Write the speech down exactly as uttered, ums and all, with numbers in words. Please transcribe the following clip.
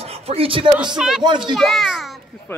For each and every single one of you guys.